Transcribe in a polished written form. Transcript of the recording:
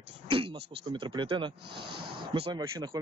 Московского метрополитена. Мы с вами вообще находимся.